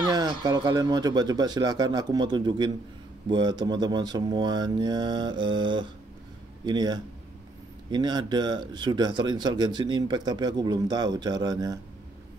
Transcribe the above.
Kalau kalian mau coba-coba silahkan, aku mau tunjukin buat teman-teman semuanya. Ini ya. Ini ada sudah terinstall Genshin Impact, tapi aku belum tahu caranya.